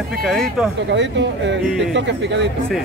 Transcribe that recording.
Picadito. Tocadito, TikTok es Picadito. Sí.